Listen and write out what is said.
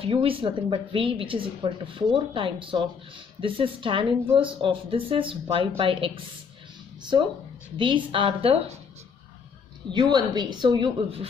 U is nothing but v, which is equal to 4 times of, this is tan inverse of, this is y by x. So these are the u and v. So u,